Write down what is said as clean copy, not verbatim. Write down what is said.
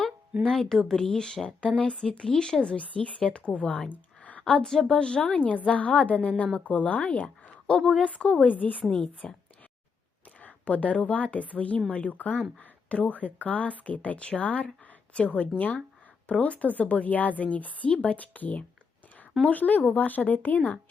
Найдобріше та найсвітліше з усіх святкувань, адже бажання, загадане на Миколая, обов'язково здійсниться. Подарувати своїм малюкам трохи казки та чар цього дня просто зобов'язані всі батьки. Можливо, ваша дитина